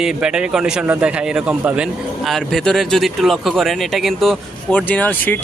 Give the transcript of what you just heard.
Battery কন্ডিশনটা দেখায় এরকম পাবেন। আর ভেতরের যদি একটু লক্ষ্য করেন, এটা কিন্তু অরিজিনাল শিট।